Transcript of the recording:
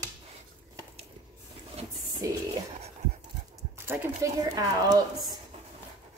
Let's see if I can figure out.